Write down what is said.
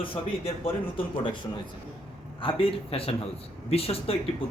সবই ঈদের পরে নতুন প্রোডাকশন হয়েছে। আবির ফ্যাশন হাউস বিশ্বস্ত একটি।